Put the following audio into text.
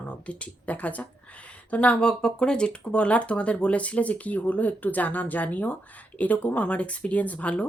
অবধি ঠিক, দেখা যাক। তো না বক বক করে যেটুকু বলার তোমাদের বলেছিলে যে কি হলো একটু জানিও। এরকম আমার এক্সপিরিয়েন্স ভালো।